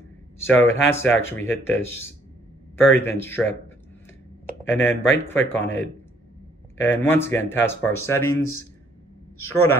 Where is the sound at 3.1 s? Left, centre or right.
Centre.